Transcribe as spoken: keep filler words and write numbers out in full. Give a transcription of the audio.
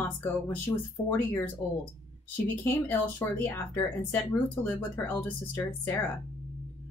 Moscow when she was forty years old. She became ill shortly after and sent Ruth to live with her eldest sister, Sarah.